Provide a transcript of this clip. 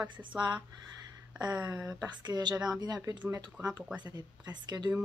Quoi que ce soit, parce que j'avais envie d'un peu de vous mettre au courant pourquoi ça fait presque 2 mois.